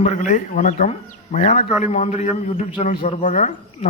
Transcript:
நண்பர்களே வணக்கம். மயானகாளி மாந்திரிகம் யூடியூப் சேனல் சார்பாக.